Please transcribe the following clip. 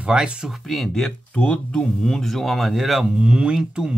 Vai surpreender todo mundo de uma maneira muito,